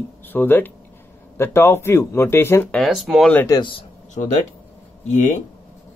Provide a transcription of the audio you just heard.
So that the top view notation as small letters, so that A,